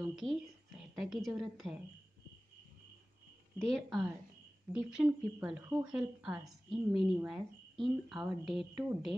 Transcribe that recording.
की सहायता की ज़रूरत है। There are different people who help us in many ways in our day to day.